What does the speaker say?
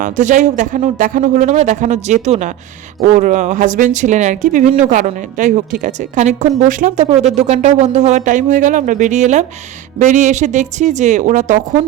তো যাই হোক, দেখানো দেখানো হলো না, মানে দেখানো যেত না, ওর হাজব্যান্ড ছিলেন আর কি বিভিন্ন কারণে। যাই হোক, ঠিক আছে, খানিকক্ষণ বসলাম, তারপর ওদের দোকানটাও বন্ধ হওয়ার টাইম হয়ে গেল, আমরা বেরিয়ে এলাম। বেরিয়ে এসে দেখছি যে ওরা তখন